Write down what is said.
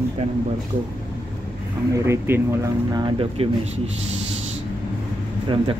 Ng barko. Ang i-retain mo lang na documents is from the